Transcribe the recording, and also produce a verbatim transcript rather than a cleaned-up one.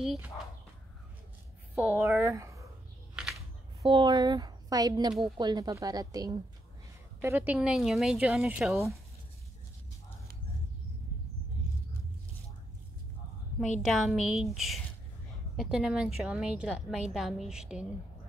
Four, four, five na bukol na paparating. Pero tingnan nyo, medyo ano siya oh. May damage. Ito naman siya oh, may, may damage din.